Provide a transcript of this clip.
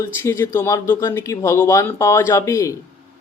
বলছে যে তোমার দোকানে কি ভগবান পাওয়া যাবে?